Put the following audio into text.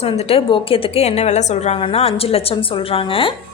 வந்துட்டு போக்கியத்துக்கு என்ன விலை சொல்கிறாங்கன்னா 5 லட்சம் சொல்கிறாங்க.